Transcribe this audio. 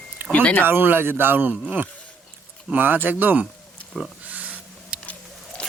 আমার দারুণ লাগছে, দারুণ। মাছ একদম।